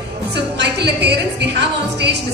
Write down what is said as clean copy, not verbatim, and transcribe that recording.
So Michael parents, we have on stage.